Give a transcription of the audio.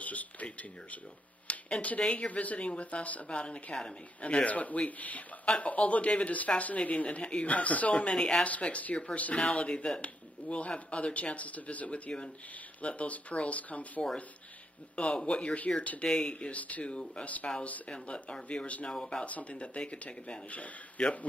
Just 18 years ago. And today you're visiting with us about an academy, and that's what we, although David is fascinating and you have so many aspects to your personality that we'll have other chances to visit with you and let those pearls come forth. What you're here today is to espouse and let our viewers know about something that they could take advantage of. Yep.